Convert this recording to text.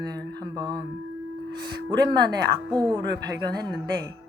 오늘 한번 오랜만에 악보를 발견했는데.